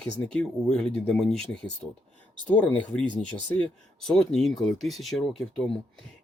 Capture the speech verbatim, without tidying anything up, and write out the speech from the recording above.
Захисників у вигляді демонічних істот, створених в різні часи, сотні, інколи тисячі років тому.